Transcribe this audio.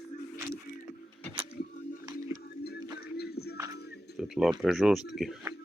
Тут лапи жорсткі.